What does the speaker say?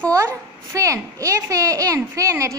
For fan, FAN, fan એટલે.